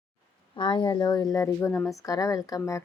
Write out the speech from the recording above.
Hi, hello, ಎಲ್ಲರಿಗೂ ನಮಸ್ಕಾರ. Welcome back.